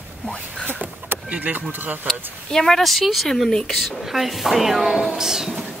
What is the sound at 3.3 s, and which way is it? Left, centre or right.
Speech, centre.